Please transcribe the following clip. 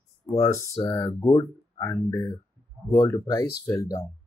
was good and gold price fell down.